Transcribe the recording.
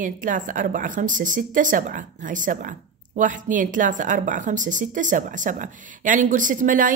3 4 5 6 7، هاي 7، 1 2 3 4 5 6 7 7، يعني نقول 6 ملايين.